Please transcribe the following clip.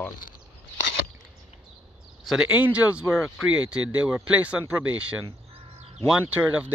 So the angels were created, they were placed on probation. 1/3 of